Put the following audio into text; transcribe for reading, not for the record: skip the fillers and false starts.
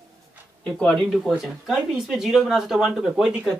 According to question. कहीं भी इस पे 0 बना सकते हो, 1 2 पे कोई दिक्कत।